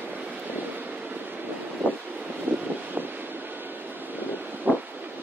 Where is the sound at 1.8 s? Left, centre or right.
Right.